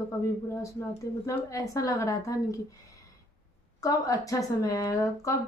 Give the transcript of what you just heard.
कभी बुरा सुनाते, मतलब ऐसा लग रहा था ना कि कब अच्छा समय आएगा, कब।